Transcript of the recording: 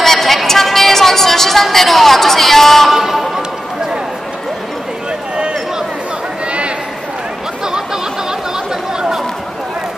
백창길 선수 시상대로 와주세요.